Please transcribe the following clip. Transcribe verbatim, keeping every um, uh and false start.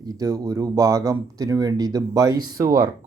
ഇത് ഒരു ഭാഗത്തിന് വേണ്ടി ഇത് ബൈസ് വർക്ക്.